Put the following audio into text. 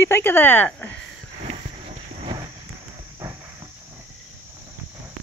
Do you think of that?